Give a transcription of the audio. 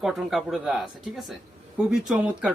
Cotton কাপড়ে দেওয়া আছে, ঠিক আছে? খুবই চমৎকার।